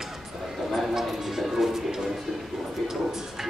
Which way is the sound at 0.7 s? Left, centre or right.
Centre.